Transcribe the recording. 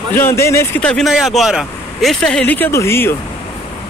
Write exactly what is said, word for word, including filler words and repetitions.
Já andei nesse que tá vindo aí agora. Esse é a Relíquia do Rio.